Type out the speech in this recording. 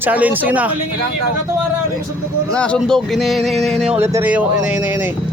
Challenge, sige na. Na, sundog, ini, ini, ini, ini, oh, letter A, oh, ini, ini, ini.